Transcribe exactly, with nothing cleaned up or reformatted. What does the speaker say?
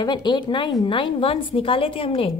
Seven eight nine, nine ones निकाले थे हमने।